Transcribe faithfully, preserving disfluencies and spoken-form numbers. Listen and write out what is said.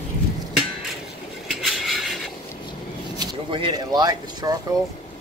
We're gonna go ahead and light this charcoal.